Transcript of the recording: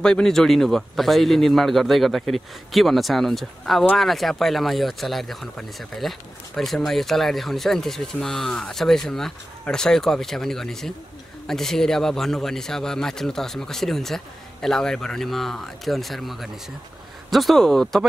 तपाईँ पनि जोडिनु भयो, तपाईँले निर्माण गर्दै गर्दाखेरि के भन्न चाहनुहुन्छ? अब उहाँलाई चाहिँ अब पहिला म यो चलाएर देखाउनु पर्नेछ, पहिला परिसरमा यो चलाएर देखाउनेछु, अनि त्यसपछि म सबैसम्म एउटा सहयोगको अपेक्षा पनि गर्नेछु। अनि त्यसै गरी अब भन्नुपर्ने छ अब माथिल्लो तहसम्म कसरी हुन्छ यसलाई अगाडि बढाउने म त्यो अनुसार म गर्नेछु। जस्तो तपाईँ।